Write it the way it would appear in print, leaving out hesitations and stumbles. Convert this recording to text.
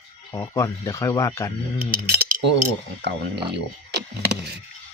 ขอก่อนเดี๋ยวค่อยว่ากัน โอ้โหของเก่ามันมีอยู่ อืม